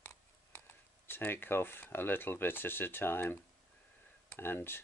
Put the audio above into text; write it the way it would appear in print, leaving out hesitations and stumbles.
Take off a little bit at a time and